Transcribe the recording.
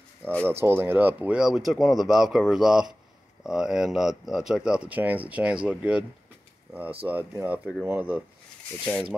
That's holding it up. We took one of the valve covers off and checked out the chains. The chains look good. So I figured one of the chains might.